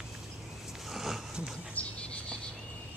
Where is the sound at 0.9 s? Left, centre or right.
Centre.